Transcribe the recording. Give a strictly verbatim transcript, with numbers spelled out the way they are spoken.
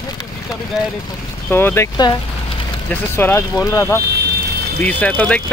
क्योंकि कभी गए नहीं तो, तो देखते हैं, जैसे स्वराज बोल रहा था बीस है, तो देखते।